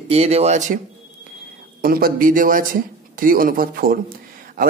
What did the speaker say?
এ দেওয়া আছে, অনুপাত বি দেওয়া আছে 3:4। আবার।